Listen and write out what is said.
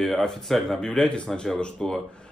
Официально объявляйте сначала, что